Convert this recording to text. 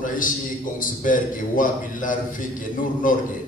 Unaishi Kongsberg, wapi Larvik, Nord-Norge.